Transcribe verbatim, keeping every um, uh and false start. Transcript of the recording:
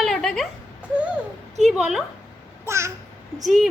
বলে ওটাকে? কি বলো? জি।